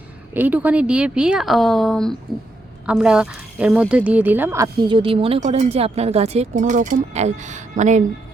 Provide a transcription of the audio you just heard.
এইটুখানি DAP আমরা এর মধ্যে দিয়ে দিলাম। আপনি যদি মনে করেন যে আপনার গাছে কোনো রকম মানে।